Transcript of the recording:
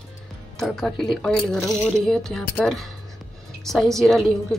तड़का के लिए ऑयल गर्म हो रही है, तो यहाँ पर शाही जीरा ली हूँ।